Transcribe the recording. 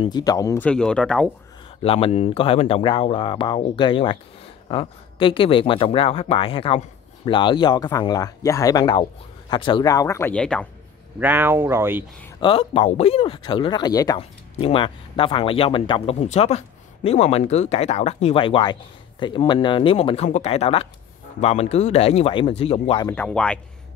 Chỉ trộn xơ dừa tro trấu là mình có thể mình trồng rau là bao ok nha các bạn. Đó. Cái việc mà trồng rau thất bại hay không lỡ do cái phần là giá thể ban đầu. Thật sự rau rất là dễ trồng, rau rồi ớt, bầu bí nó thật sự nó rất là dễ trồng, nhưng mà đa phần là do mình trồng trong thùng xốp á. Nếu mà mình cứ cải tạo đất như vậy hoài thì mình, nếu mà mình không có cải tạo đất và mình cứ để như vậy, mình sử dụng hoài, mình trồng hoài.